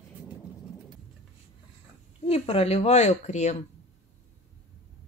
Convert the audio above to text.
И проливаю крем.